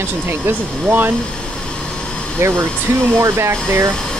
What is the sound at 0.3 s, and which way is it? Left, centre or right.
Speech, right.